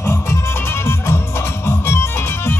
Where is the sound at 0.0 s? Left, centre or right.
Left.